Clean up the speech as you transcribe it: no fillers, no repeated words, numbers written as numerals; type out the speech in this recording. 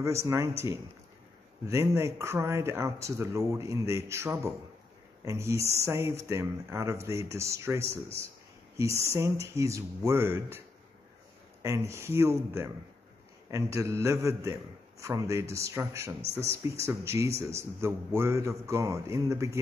Verse 19, then they cried out to the Lord in their trouble, and he saved them out of their distresses. He sent his word and healed them and delivered them from their destructions. This speaks of Jesus, the Word of God. In the beginning.